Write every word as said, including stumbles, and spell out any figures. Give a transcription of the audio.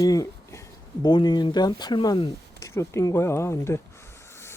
모닝인데 한 팔만 킬로 뛴 거야. 근데.